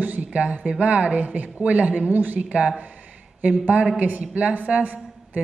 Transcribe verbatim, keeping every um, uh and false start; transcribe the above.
Músicas, de bares, de escuelas de música en parques y plazas.